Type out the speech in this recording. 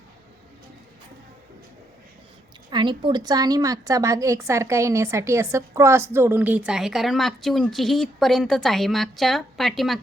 आणि पुढचा आणि मागचा भाग एकसारखा येण्यासाठी असं क्रॉस जोडून घ्यायचं आहे, कारण मागची उंची ही इथपर्यंतच आहे. मागच्या पाठीमागच्या.